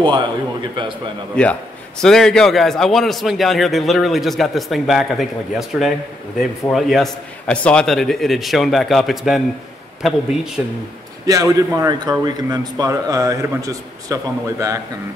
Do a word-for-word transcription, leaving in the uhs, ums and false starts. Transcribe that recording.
While, you won't get passed by another one. Yeah. So there you go, guys. I wanted to swing down here. They literally just got this thing back, I think, like yesterday, the day before. Yes, I saw it that it, it had shown back up. It's been Pebble Beach and... Yeah, we did Monterey Car Week and then spot, uh, hit a bunch of stuff on the way back and.